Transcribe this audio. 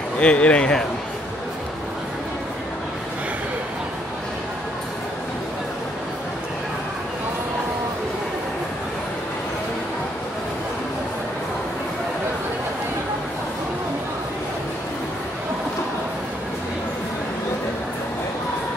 It ain't happening.